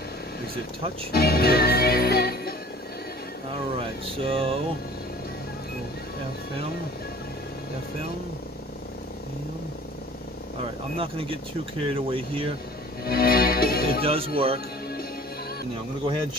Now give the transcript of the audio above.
Is it touch? It is. All right, so FM, FM, AM. All right, I'm not going to get too carried away here. It does work. Now I'm going to go ahead and